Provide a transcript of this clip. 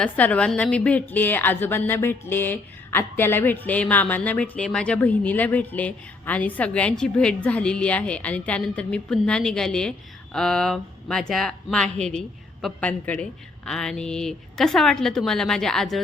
सर्वांना मी भेटले, आजोबांना भेटले, आत्याला भेटले, मामांना भेटले, माझ्या बहिणीला भेटले आणि सगळ्यांची भेट झालेली आहे. आणि त्यानंतर मी पुन्हा निघाले माझ्या माहेरी पप्पांकडे. आणि कसं वाटलं तुम्हाला माझ्या आजोळ?